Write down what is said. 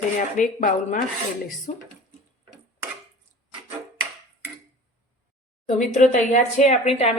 તેને આપણે એક બાઉલમાં લઈ લઈશું. તો મિત્રો, તૈયાર છે આપણી.